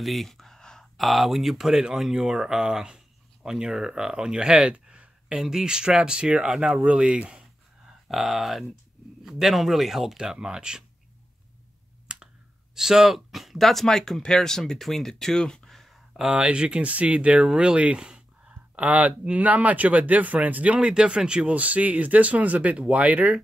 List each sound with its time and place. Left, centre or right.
0.0 s a sound: centre
0.9 s speech: centre; by 5.0 s right
5.3 s speech: centre
6.5 s speech: centre
6.8 s speech: right
8.1 s speech: centre
12.1 s clicking: right
12.7 s speech: centre
15.6 s a sound: centre
16.3 s speech: right
18.8 s speech: right
20.8 s speech: right
21.5 s speech: right